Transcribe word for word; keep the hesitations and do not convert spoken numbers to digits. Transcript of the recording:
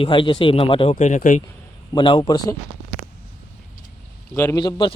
રિહાઈ જશે, એમના માટે હવે કંઈ ને કંઈ બનાવવું પડશે. ગરમી જબ્બર.